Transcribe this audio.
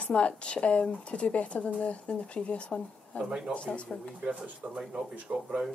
Match to do better than the previous one. There might not be Lee Griffiths, there might not be Scott Brown.